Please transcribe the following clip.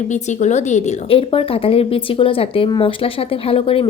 বিচিগুলো দিয়ে দিল। এরপর কাঁঠালের বিচিগুলো যাতে মশলার সাথে ভালো করে